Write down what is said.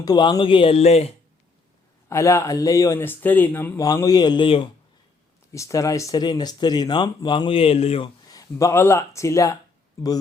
വാങ്ങുകയല്ലേ? അല അല്ലയോ, നസ്തരി നാം വാങ്ങുകയല്ലയോ? ഇസ്തറ ഇസ്തരി നസ്തരി നാം വാങ്ങുകയല്ലയോ? ബഅള ചില.